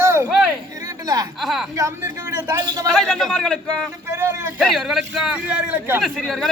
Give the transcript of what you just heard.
ஓய். இருக்கட்டும்ல. ஆஹா. இங்க அமர்ந்திருக்கக்கூடிய தாய் தாய் தந்தமார்களுக்கும் பெரியோர்களுக்கும் பெரியோர்களுக்கும் சிறியவர்களுக்கும் சின்ன சிறியவர்களுக்கும்.